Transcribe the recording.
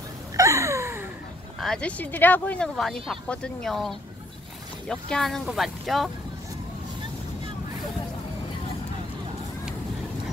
아저씨들이 하고 있는 거 많이 봤거든요. 이렇게 하는 거 맞죠?